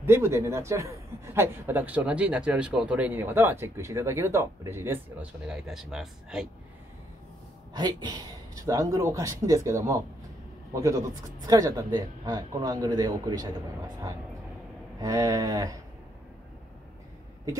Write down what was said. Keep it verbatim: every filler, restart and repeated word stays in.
デブでね、ナチュラル、はい、私と同じナチュラル志向のトレーニングの方はチェックしていただけると嬉しいです。よろしくお願いいたします。はい。はい。ちょっとアングルおかしいんですけども、もう今日ちょっと疲れちゃったんで、はい、このアングルでお送りしたいと思います。はい。えー。で、今